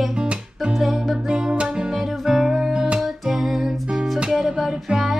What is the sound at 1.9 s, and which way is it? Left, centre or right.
Music, centre.